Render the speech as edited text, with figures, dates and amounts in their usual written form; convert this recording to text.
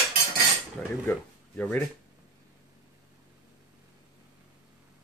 All right, here we go. Y'all ready?